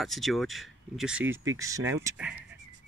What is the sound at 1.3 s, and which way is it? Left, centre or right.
Speech, right.